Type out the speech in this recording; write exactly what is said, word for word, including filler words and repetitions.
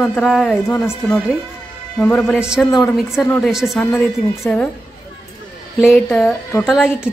ಒಂಥರ ಇದು ಅನ್ನಿಸ್ತು ನೋಡ್ರಿ. ಮೆಮೊರಬಲ್. ಎಷ್ಟು ಚಂದ ನೋಡ್ರಿ ಮಿಕ್ಸರ್ ನೋಡ್ರಿ, ಎಷ್ಟು ಸಣ್ಣದೈತಿ mixer. Plate total ಆಗಿ.